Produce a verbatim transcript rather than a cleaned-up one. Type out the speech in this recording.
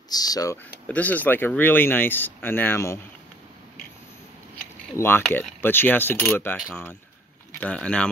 So, but this is like a really nice enamel locket, but she has to glue it back on. The enamel.